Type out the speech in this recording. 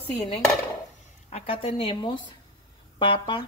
Cocinen. Acá tenemos papa.